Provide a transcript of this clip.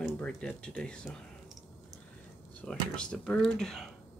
I'm birdette today, so here's the bird.